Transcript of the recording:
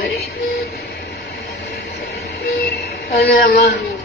Hare Rama.